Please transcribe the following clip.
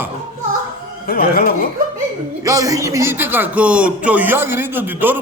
형님 안 갈라고요? 야, 형님이 이때까지 그 저 이야기를 했는데 너는.